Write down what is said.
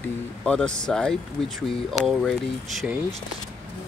The other side, which we already changed.